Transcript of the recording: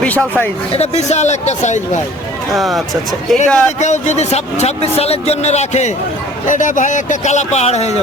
বিশাল size. এটা বিশাল একটা size ভাই। আচ্ছা আচ্ছা, এটা যদি কেউ যদি 26 সালের জন্য রাখে, এটা ভাই একটা কালা পাহাড় হয়ে যাবে।